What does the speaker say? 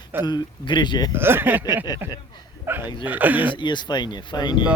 Tu gryzie. Także jest fajnie, fajnie.